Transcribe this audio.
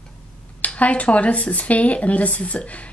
Hi Taurus, it's Faye and this is